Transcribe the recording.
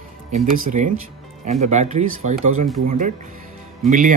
In this range, and the battery is 5200 mAh.